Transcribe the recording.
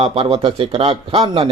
పర్వత శిఖరాగ్రాన్న.